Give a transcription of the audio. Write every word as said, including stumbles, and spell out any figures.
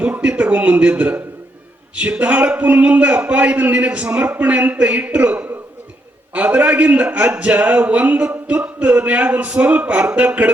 ಬುಟ್ಟಿ ತಗೊಂಬಂದಿದ್ರ. ಸಿದ್ಧಾಳಪ್ಪನ ಮುಂದೆ ಅಪ್ಪ ಇದನ್ನ ನಿನಗೆ ಸಮರ್ಪಣೆ ಅಂತ ಇಟ್ರು. ಅದ್ರಾಗಿಂದ ಅಜ್ಜ ಒಂದು ತುತ್ತು ನ್ಯಾಗ ಒಂದ್ ಸ್ವಲ್ಪ ಅರ್ಧ ಕಡ.